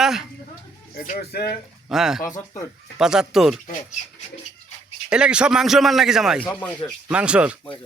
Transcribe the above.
এটা হচ্ছে হ্যাঁ। 75। 75। এটা কি সব মাংসর মাল নাকি জামাই? সব মাংসের। মাংসর।